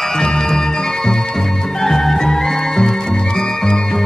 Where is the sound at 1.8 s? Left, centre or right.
Centre.